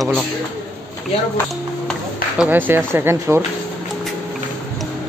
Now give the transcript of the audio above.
বলক। তো গাইছ, এয়া second floor.